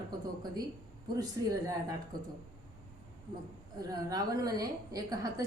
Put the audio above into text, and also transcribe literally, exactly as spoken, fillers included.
अडकतो, कधी पुरुष स्त्री जाळ्यात अटकतो. मग रावण म्हणे, एक हात.